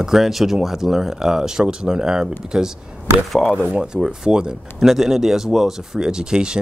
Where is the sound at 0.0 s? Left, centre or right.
Centre.